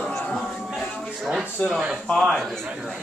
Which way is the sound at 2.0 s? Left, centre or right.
Centre.